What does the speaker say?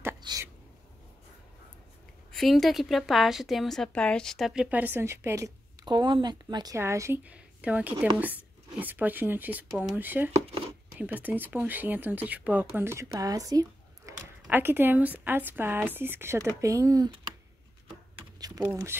Metade. Vindo aqui pra baixo, temos a parte da preparação de pele com a maquiagem. Então, aqui temos esse potinho de esponja. Tem bastante esponjinha, tanto de pó quanto de base. Aqui temos as bases, que já tá bem, tipo,